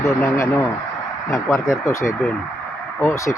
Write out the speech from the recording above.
Doon ng ano, ng 6:45 o 6.